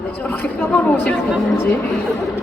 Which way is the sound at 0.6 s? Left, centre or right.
Centre.